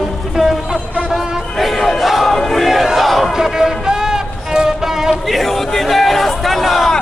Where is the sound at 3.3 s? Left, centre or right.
Centre.